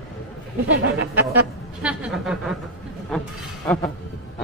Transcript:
Sorry po.